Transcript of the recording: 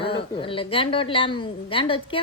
એટલે ગાંડો એટલે આમ ગાંડો જ.